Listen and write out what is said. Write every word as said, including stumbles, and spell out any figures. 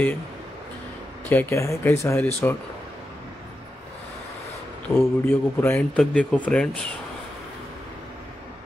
क्या क्या है, कैसा है रिसोर्ट। तो वीडियो को पूरा एंड तक देखो फ्रेंड्स।